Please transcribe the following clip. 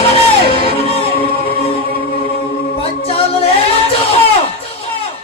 ಬಚ್ಚಾಲೇ.